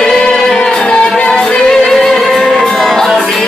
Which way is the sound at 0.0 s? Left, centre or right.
Centre.